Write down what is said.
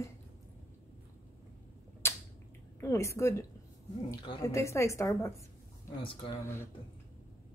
Oh, it's good. Caramel. It tastes like Starbucks. Oh, it's caramel ito.